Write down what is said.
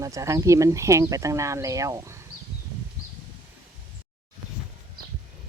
นะจ๊ะทั้งที่มันแห้งไปตั้งนานแล้ว